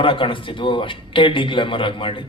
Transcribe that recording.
ಕಾಣಿಸ್ತಿದ್ವು, ಅಷ್ಟೇ D glamour ಆಗಿ ಮಾಡಿ.